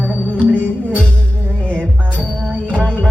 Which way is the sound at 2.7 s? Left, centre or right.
Left.